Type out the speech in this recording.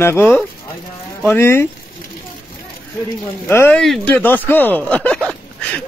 अनि 10को।